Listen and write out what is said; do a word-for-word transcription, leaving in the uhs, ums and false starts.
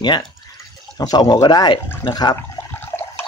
เงี้ย ทั้งสองหัวก็ได้นะครับ